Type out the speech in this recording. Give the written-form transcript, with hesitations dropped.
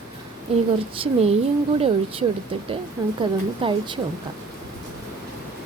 ഇനി കുറച്ച് നെയ്യും കൂടി ഒഴിച്ചു കൊടുത്തിട്ട് നമുക്കതൊന്ന് കഴിച്ചു നോക്കാം.